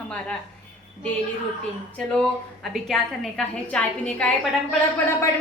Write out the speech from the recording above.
हमारा daily routine. चलो, अभी क्या करने का है? चाय पीने का है. पटापट पटापट पटापट.